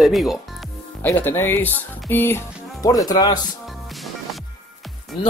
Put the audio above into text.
De Vigo. Ahí la tenéis. Y por detrás no.